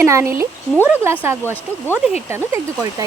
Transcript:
ನಾನಿಲ್ಲಿ 3 ಗ್ಲಾಸ್ ಆಗುವಷ್ಟು ಗೋಧಿ ಹಿಟ್ಟನ್ನು ತೆಗೆದುಕೊಳ್ತಾ.